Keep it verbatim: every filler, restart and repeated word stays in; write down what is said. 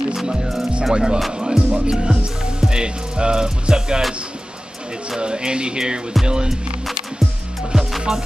This is my uh, White Claw. Hey, uh, what's up, guys? It's uh, Andy here with Dylan. What the fuck?